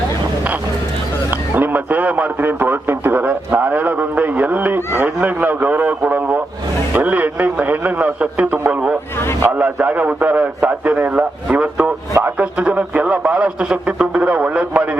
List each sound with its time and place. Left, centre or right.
1.3 s radio: right
4.9 s honk: right
6.9 s a sound: right
12.4 s radio: right